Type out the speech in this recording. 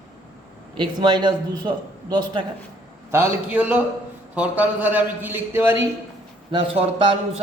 X minus 210 টাকা। তাহলে কি হলো? শর্তানুসারে আমি কি লিখতে পারি না, শর্তানুসারে।